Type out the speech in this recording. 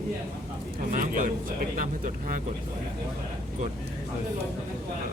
ถัดมาเปิดสเปกตรัมให้ตรวจค่ากด